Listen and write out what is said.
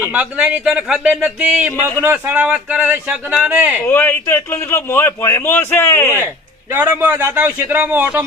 મગનાની તને ખબર નથી, મગનો સડાવત કરે છે સગનાને. ઓય, ઈ તો એટલો ને એટલો મોય ભયમો છે. ઓય. લેવડો મો દાતા ક્ષેત્રમાં ઓટો.